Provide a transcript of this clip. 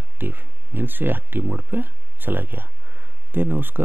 Active means ये active mode पे चला गया। Then उसका।